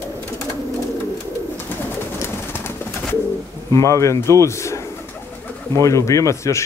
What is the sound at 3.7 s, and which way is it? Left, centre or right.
Speech, left.